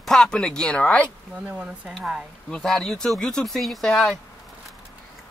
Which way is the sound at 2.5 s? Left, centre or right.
Centre.